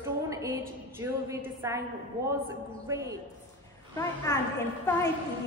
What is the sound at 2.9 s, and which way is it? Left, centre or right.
Speech, centre.